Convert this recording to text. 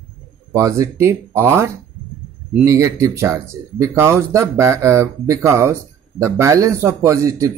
Positive or negative charges, because the balance of positive